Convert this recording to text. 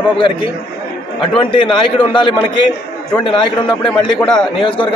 బాబు గారికి. అటువంటి నాయకుడు ఉండాలి మనకి. అటువంటి నాయకుడు ఉన్నప్పుడే మళ్ళీ కూడా నియోజకవర్గ.